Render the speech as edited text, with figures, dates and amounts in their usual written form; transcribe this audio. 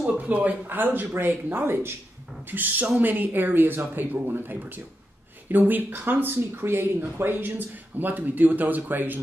Apply algebraic knowledge to so many areas of paper 1 and paper 2. You know, we're constantly creating equations, and what do we do with those equations?